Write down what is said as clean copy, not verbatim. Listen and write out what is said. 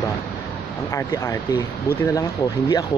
Ang arte-arte. Buti na lang ako, hindi ako.